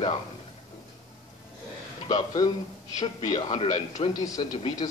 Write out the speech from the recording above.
Ground. The film should be 120 centimeters.